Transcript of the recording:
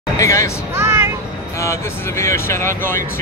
Hey guys. Hi. This is a video shout out going to